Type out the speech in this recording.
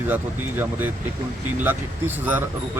जात होती, ज्यामध्ये एकूण 3,31,000 रुपये.